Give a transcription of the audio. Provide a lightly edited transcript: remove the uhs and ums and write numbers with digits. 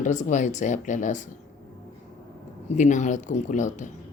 व्हायचं आहे आपल्याला असं बिना हळद कुंकू लावता.